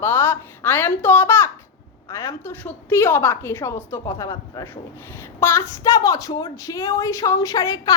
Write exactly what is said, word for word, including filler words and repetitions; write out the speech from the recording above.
I am তো অবাক, I am তো সত্যিই অবাক এই সমস্ত কথাবার্তা শুনে। পাঁচটা বছর যে ওই সংসারে।